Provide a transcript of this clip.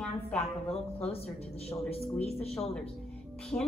Hands back a little closer to the shoulders. Squeeze the shoulders. Pin.